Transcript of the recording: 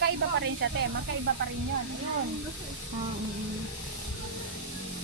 Magkaiba pa rin siya, te. Magkaiba pa rin yun. Ayun. Ah.